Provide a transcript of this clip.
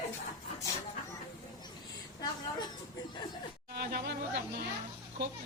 รับแล้ว ชาวบ้านก็กลับมาครบ